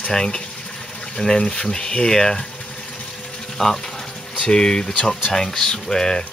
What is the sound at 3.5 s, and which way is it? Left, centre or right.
Speech, centre.